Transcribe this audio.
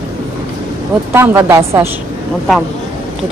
Вот там вода, Саш. Вот там.